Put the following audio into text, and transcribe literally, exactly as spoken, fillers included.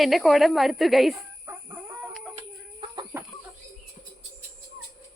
എന്റെ കുടം മടുത്തു ഗൈസ്.